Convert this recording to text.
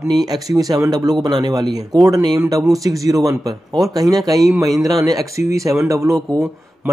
अपनी XUV 700 को बनाने वाली है, code name W601 पर। और कहीं ना कहीं महिंद्रा ने XUV 700 को